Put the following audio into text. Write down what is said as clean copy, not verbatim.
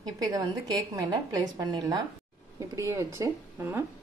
இப்போ இதை வந்து கேக் மேலே ப்ளேஸ் பண்ணிடலாம். இப்படியே வச்சு நம்ம